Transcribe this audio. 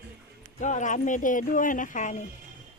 ก็ร้านเมเดย์ด้วยนะคะนี่